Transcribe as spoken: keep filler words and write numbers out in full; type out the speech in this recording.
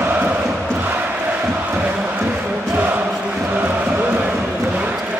Der var gode fortsættelse til Stormand med nummer et.